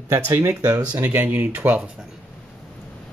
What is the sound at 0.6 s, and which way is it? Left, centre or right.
Speech, right.